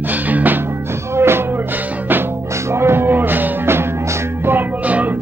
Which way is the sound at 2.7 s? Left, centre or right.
Right.